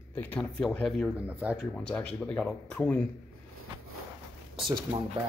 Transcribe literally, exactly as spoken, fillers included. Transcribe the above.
They kind of feel heavier than the factory ones actually, but they got a cooling system on the back.